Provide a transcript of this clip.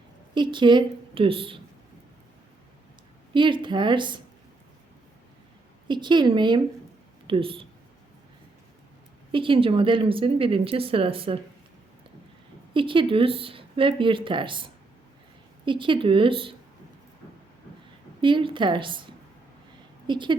2 düz, bir ters, 2 ilmeğim düz. İkinci modelimizin birinci sırası. 2 düz ve bir ters. 2 düz, bir ters. 2.